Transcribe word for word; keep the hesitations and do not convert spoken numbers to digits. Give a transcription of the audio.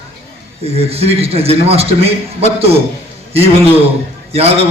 ಶ್ರೀಕೃಷ್ಣ ಜನ್ಮಾಷ್ಟಮಿ ಮತ್ತು ಈ ಒಂದು ಯಾದವ.